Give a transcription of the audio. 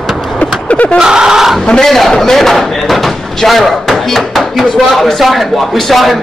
Amanda, Amanda. Gyro. He was walking. We saw him. We saw him.